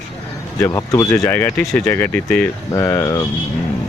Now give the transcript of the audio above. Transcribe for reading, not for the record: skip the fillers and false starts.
যে ভক্তপুর যে জায়গাটি, সেই জায়গাটিতে।